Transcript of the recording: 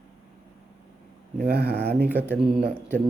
เนื้อหานี่ก็จะ